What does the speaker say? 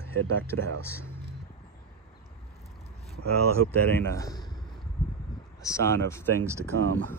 Head back to the house. Well, I hope that ain't a sign of things to come.